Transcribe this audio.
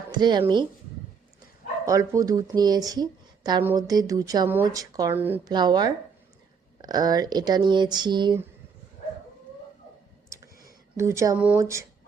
পাত্রে আমি অল্প দুধ নিয়েছি, তার মধ্যে 2 চামচ কর্নফ্লাওয়ার, আর এটা নিয়েছি 2 চামচ।